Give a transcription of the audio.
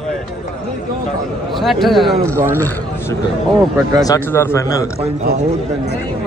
60,000۔ 60,000 فائنل۔ 500 ہور۔